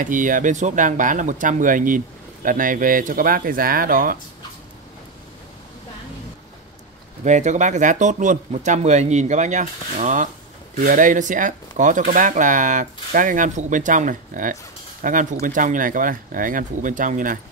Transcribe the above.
Thì bên shop đang bán là 110.000. Đợt này về cho các bác cái giá đó. Về cho các bác cái giá tốt luôn, 110.000 các bác nhá. Đó. Thì ở đây nó sẽ có cho các bác là các cái ngăn phụ bên trong này. Đấy. Các ngăn phụ bên trong như này các bác này. Đấy, ngăn phụ bên trong như này.